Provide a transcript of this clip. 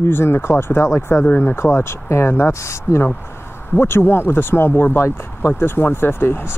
Using the clutch, without like feathering the clutch, and that's, you know, what you want with a small bore bike like this 150.